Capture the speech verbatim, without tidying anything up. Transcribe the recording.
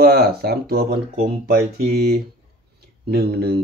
สามตัวเพิ่นกลมไปที่ หนึ่งหนึ่ง